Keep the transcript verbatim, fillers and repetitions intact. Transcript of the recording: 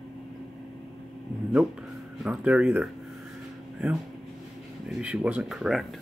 Nope, not there either. Well, maybe she wasn't correct.